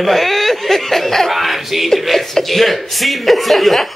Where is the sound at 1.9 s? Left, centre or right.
Centre.